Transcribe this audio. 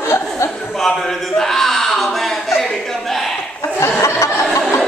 Mr. Popular is like, oh man, baby, come back.